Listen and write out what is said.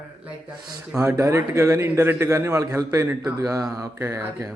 Like that అని చెప్పి. డైరెక్ట్గా కానీ ఇండైరెక్ట్ కానీ వాళ్ళకి హెల్ప్ అయినట్టుగా. ఓకే.